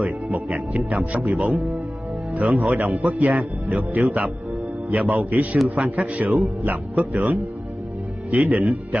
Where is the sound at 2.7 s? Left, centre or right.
Right.